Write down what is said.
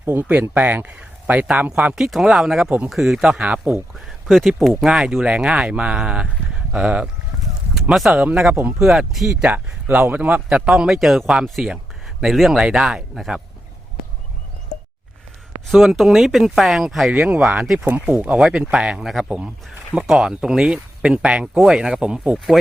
ปรุงเปลี่ยนแปลงไปตามความคิดของเรานะครับ ผมคือต้องหาปลูกเพื่อที่ปลูกง่ายดูแลง่ายมาเสริมนะครับ ผมเพื่อที่จะเราจะต้องไม่เจอความเสี่ยงในเรื่องรายได้นะครับ ส่วนตรงนี้เป็นแปลงไผ่เลี้ยงหวานที่ผมปลูกเอาไว้เป็นแปลงนะครับ ผมเมื่อก่อนตรงนี้เป็นแปลงกล้วยนะครับ ผมปลูกกล้วย